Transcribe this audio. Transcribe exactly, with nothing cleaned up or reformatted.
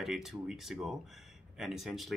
Two weeks ago, and essentially.